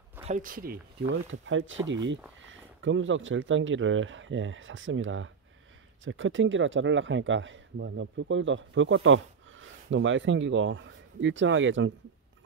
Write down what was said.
872 디월트 872 금속 절단기를 샀습니다. 커팅기로 자르려고 하니까 뭐 너무 불꽃도 너무 많이 생기고 일정하게 좀.